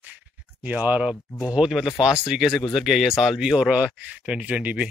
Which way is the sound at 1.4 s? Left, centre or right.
Centre.